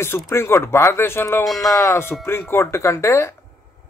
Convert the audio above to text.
Supreme court భారతదేశంలో ఉన్న supreme court కంటే.